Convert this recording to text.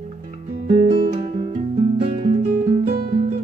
(no speech)